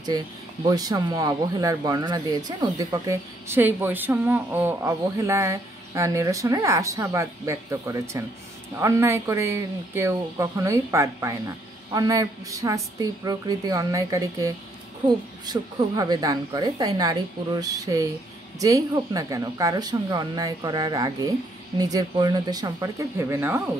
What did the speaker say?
যে বৈষম্য অবহেলার বর্ণনা দিয়েছেন, উদ্দীপকে সেই বৈষম্য ও অবহেলা নিরসনের আশাবাদ ব্যক্ত করেছেন। অন্যায় করে কেউ কখনোই পার পায় না। অন্যায়ের শাস্তি প্রকৃতি অন্যায়কারীকে খুব সূক্ষ্মভাবে দান করে। তাই নারী পুরুষ সেই যেই হোক না কেন, কারোর সঙ্গে অন্যায় করার আগে নিজের পরিণতি সম্পর্কে ভেবে নেওয়া।